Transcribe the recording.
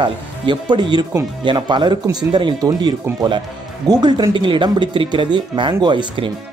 எப்படி இருக்கும் என பலருக்கும் சிந்தனையில் தோன்றியிருக்கும் போல. கூகுள் ட்ரெண்டிங்கில் இடம் பிடித்திருக்கிறது mango ice cream.